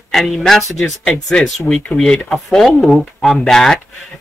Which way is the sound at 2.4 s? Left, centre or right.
Centre.